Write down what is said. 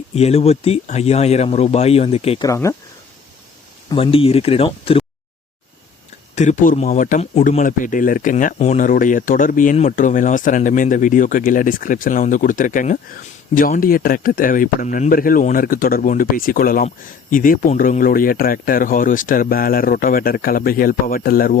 75,000 ரூபாய் வந்து கேட்குறாங்க. வண்டி இருக்கிற இடம் திருப்பூர் மாவட்டம் உடுமலைப்பேட்டையில் இருக்குங்க. ஓனருடைய தொடர்பு எண் மற்றும் விலாசம் ரெண்டுமே இந்த வீடியோக்கு கீழே டிஸ்கிரிப்ஷனில் வந்து கொடுத்துருக்கேங்க. John Deere tractor தேவைப்படும் நண்பர்கள் ஓனருக்கு தொடர்பு கொண்டு பேசிக்கொள்ளலாம். இதே போன்ற உங்களுடைய tractor, harvester, baler, rotavator, கலப்பைகள், power tiller,